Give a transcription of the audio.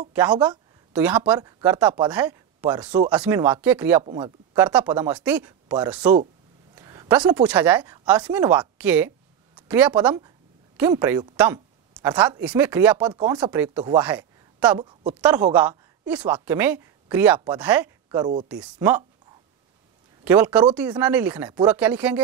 क्या होगा? तो यहाँ पर कर्ता पद है परशु। अस्मिन् वाक्ये क्रिया कर्ता पदम अस्ति परशु। प्रश्न पूछा जाए अस्मिन् वाक्ये क्रियापदम किम प्रयुक्तम, अर्थात इसमें क्रियापद कौन सा प्रयुक्त हुआ है, तब उत्तर होगा इस वाक्य में क्रियापद है करोति स्म। केवल करोति इतना नहीं लिखना है, पूरा क्या लिखेंगे?